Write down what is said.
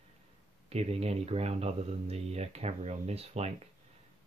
giving any ground other than the cavalry on this flank.